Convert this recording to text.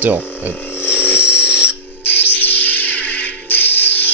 Still.